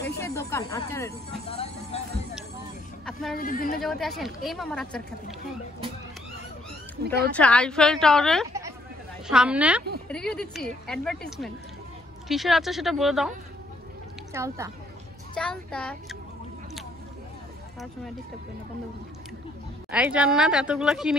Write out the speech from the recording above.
এসে দোকান আচারের। আপনারা যদি ভিন্ন জগতে আসেন, এই মামার আচার খাবেন। হ্যাঁ, এটা হচ্ছে আইফেল টাওয়ারের সামনে। রিভিউ দিচ্ছি, অ্যাডভার্টাইজমেন্ট। কিসের আছে সেটা বলে দাও। চালতা চালতা। খাওয়ার সময় ডিস্টার্ব করি না, বন্ধ করুন। এই জান্নাত, এতগুলা কি?